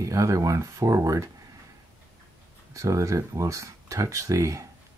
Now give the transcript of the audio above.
The other one forward so that it will touch the